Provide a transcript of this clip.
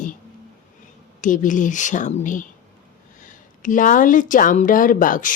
টেবিলের সামনে লাল চামড়ার বাক্স।